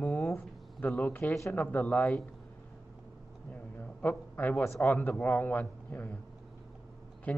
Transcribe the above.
Move the location of the light. Here we go. Oh, I was on the wrong one. Here we go. Can